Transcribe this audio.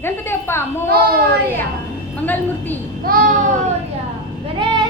Ganpati Bappa Morya, Mangalmurti Morya, Ganesh.